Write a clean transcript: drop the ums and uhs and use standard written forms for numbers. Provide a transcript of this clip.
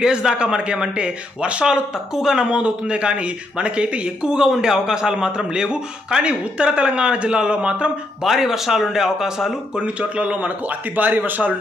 Days దాకా మనకేమంటే వర్షాలు తక్కువగా నమోదవుతుంది, కానీ మనకైతే ఎక్కువగా ఉండే అవకాశాలు మాత్రం లేవు. కానీ ఉత్తర తెలంగాణ జిల్లాలో మాత్రం భారీ వర్షాలు ఉండే అవకాశాలు, కొన్ని చోట్లలో మనకు అతి భారీ వర్షాలు.